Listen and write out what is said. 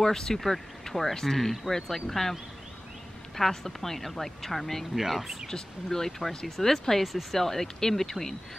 Or super touristy, where it's like kind of past the point of like charming. Yeah. It's just really touristy. So this place is still like in between.